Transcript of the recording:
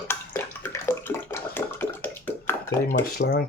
Tej maślanki.